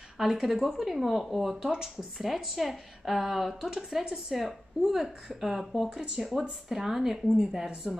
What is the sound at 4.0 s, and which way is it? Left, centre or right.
Speech, centre.